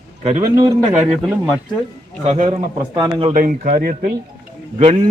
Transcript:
കരുവന്നൂരിന്റെ കാര്യത്തിലും മറ്റ് സഹകരണ പ്രസ്ഥാനങ്ങളുടെയും കാര്യത്തിൽ.